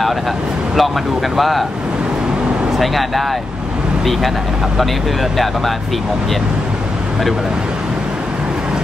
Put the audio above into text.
แล้วนะฮะลองมาดูกันว่า ใช้งานได้ ดีแค่ไหนนะครับ ตอนนี้คือแดดประมาณ4 โมงเย็น มาดูกันเลย